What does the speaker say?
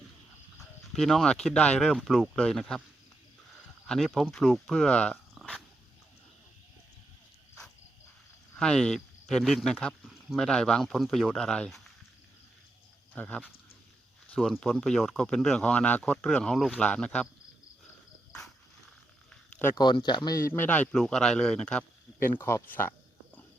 พี่น้องอาจคิดได้เริ่มปลูกเลยนะครับ อันนี้ผมปลูกเพื่อ ให้แผ่นดินนะครับ ไม่ได้หวังผลประโยชน์อะไรนะครับ ส่วนผลประโยชน์ก็เป็นเรื่องของอนาคตเรื่องของลูกหลานนะครับ แต่ก่อนจะไม่ได้ปลูกอะไรเลยนะครับ เป็นขอบสระ